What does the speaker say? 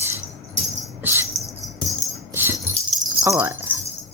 โอ้ย